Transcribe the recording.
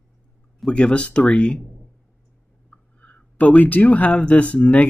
would give us 3. But we do have this